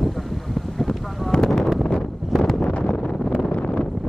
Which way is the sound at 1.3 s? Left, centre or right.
Left.